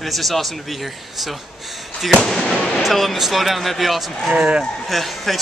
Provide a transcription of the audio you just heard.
And it's just awesome to be here. So if you guys tell them to slow down, that'd be awesome. Yeah, thanks.